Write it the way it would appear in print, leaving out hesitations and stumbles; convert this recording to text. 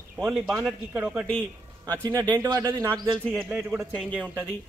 Only బానట్కి ఇక్కడ ఒకటి చిన్న డెంట్ పడ్డది. నాకు తెలిసి హెడ్ లైట్ కూడా చేంజ్ అయి ఉంటుంది.